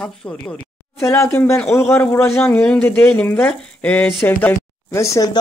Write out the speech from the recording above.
Soruyor. Felakin ben Uygar'ı vuracağın yönünde değilim ve Sevda.